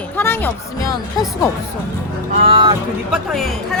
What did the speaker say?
사랑이 없으면 할 수가 없어. 아, 그 밑바탕에.